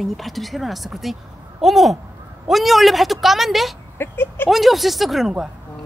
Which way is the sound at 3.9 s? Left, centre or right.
Left.